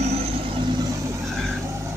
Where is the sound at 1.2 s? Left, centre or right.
Centre.